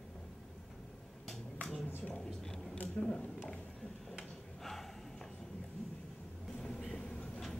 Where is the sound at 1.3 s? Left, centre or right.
Centre.